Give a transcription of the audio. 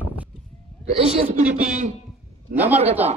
Ka HSPDP namar kata.